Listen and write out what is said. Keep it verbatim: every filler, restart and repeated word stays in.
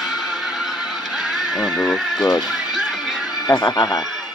Oh, that looks good.